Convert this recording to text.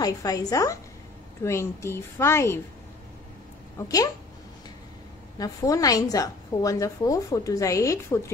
5 5s are 25. Okay. Now 4 9s are 4 1s are 4, 4 2s are 8, 4 3.